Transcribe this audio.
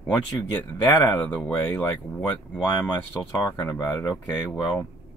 Once you get that out of the way, like, what, why am I still talking about it? Okay, well,